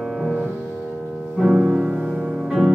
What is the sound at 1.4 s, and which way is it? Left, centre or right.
Music, centre.